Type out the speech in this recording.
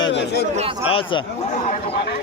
আচ্ছা।